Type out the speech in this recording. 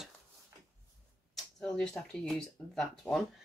So I'll just have to use that one.